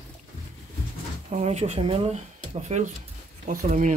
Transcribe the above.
Am aici o femelă, la fel, scoasă la mine.